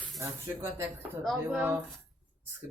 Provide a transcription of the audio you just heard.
Na przykład jak to Dobra. było z